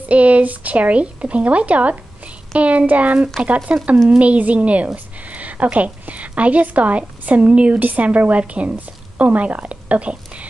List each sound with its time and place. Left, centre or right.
0.1 s a woman's voice: right